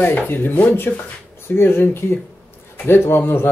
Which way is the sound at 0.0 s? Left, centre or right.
Left.